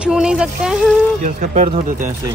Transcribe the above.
छू नहीं सकते हैं। कि उसका पैर धो देते हैं ऐसे।